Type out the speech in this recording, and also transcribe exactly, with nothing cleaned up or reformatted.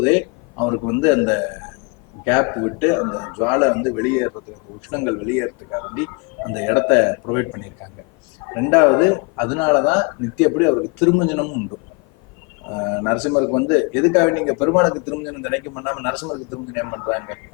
அவருக்கு வந்து அந்த கேப் விட்டு அந்த ஜுவாலை வந்து வெளியேறதுக்கு, அந்த உஷ்ணங்கள் வெளியேறதுக்காக வேண்டி அந்த இடத்த ப்ரொவைட் பண்ணியிருக்காங்க. ரெண்டாவது, அதனாலதான் நித்தியப்படி அவருக்கு திருமஞ்சனமும் உண்டு. ஆஹ் நரசிம்மருக்கு வந்து எதுக்காக நீங்க பெருமாளுக்கு திருமஞ்சனம் தினைக்கும் பண்ணாம நரசிம்மருக்கு திருமஞ்சனம் ஏன் பண்றாங்க?